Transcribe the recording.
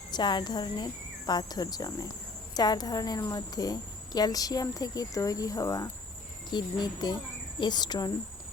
চার ধরনের পাথর জমে। চার ধরনের মধ্যে ক্যালসিয়াম থেকে তৈরি হওয়া কিডনিতে স্টোন।